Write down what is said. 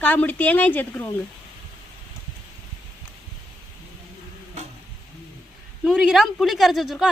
கால் மூடி தேங்காயும் சேர்த்துக்குருவோங்க. 100 கிராம் புளி கரைச்சி வச்சுருக்கோம்.